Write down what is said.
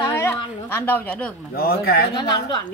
Ăn đâu chả được mà. Rồi kệ nó. Nó làm đoạn.